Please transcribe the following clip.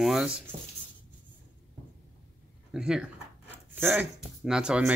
Was in here. Okay, and that's how we make.